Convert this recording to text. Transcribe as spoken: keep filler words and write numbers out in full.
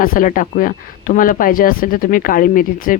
मसाला टाकूया. तुम्हाला पाहिजे असेल तर तुम्ही काळी मिरीचे.